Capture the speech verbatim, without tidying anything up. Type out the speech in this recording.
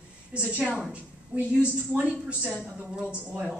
Is a challenge. We use twenty percent of the world's oil.